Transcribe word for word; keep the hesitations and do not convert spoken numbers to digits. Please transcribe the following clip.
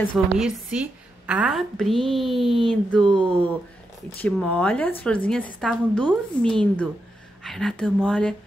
Vão ir se abrindo. E te molha, as florzinhas estavam dormindo. Aí o Natan molha.